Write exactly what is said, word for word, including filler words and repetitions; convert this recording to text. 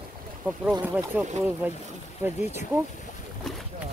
Попробовать теплую водичку.